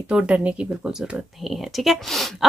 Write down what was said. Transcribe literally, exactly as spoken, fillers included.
तो डरने की बिल्कुल ज़रूरत नहीं है, ठीक है।